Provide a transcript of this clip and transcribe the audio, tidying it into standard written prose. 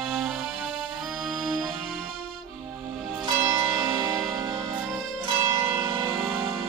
(no speech)